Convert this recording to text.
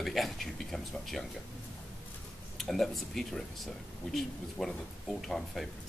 The attitude becomes much younger. And that was the Peter episode, which was one of the all-time favourites.